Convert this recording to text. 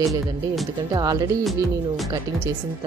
లేదండి, ఎందుకంటే ఆల్రెడీ ఇవి నేను కటింగ్ చేసిన.